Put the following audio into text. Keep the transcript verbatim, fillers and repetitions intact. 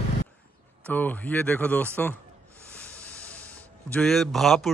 तो ये देखो दोस्तों, जो ये भाप।